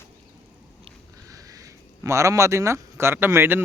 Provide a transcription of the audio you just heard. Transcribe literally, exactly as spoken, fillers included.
மரம் பார்த்தீங்கன்னா கரெக்டாக மெயின்டைன்.